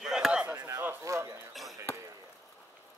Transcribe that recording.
You guys are up. Oh, we're up. Okay, yeah.